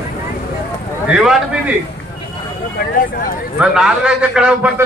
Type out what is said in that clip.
ఏ ward మీది? మరి నాలుగైదు ఎక్కడ పడుతుంది?